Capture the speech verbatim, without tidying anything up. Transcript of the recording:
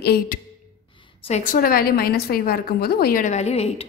eight. So எக்ஸோட value minus ஃபைவாக இருக்கும்போது ஒய்யோட வேல்யூ எயிட்.